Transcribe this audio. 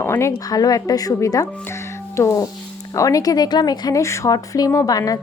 অনেক ভালো একটা সুবিধা। তো অনেকে দেখলাম এখানে শর্ট ফিল্মও বানাচ্ছে।